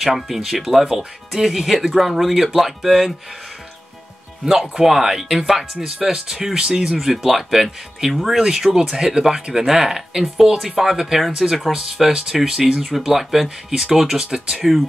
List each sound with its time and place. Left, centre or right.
0.0 s speech: centre
4.5 s speech: centre
7.2 s speech: centre
8.4 s speech: centre
12.8 s speech: centre